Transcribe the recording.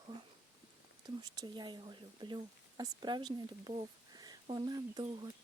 Тому що я його люблю, а справжня любов, вона довго.